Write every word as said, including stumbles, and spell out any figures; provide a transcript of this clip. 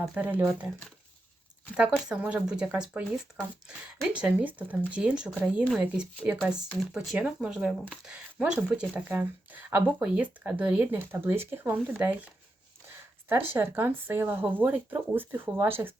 Перельоти. Також це може бути якась поїздка в інше місто там, чи іншу країну, якийсь, якась відпочинок, можливо. Може бути і таке. Або поїздка до рідних та близьких вам людей. Старший аркан "Сила" говорить про успіх у ваших.